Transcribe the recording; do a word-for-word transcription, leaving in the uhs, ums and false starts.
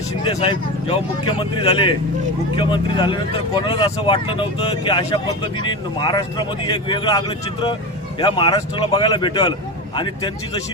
शिंदे साहेब जेव्हा मुख्यमंत्री झाले, मुख्यमंत्री झाल्यानंतर कोणालाच असं वाटलं नव्हतं की अशा पद्धतीने महाराष्ट्रामध्ये एक वेगळं आगळं चित्र या महाराष्ट्राला बघायला भेटल आणि त्यांची जशी.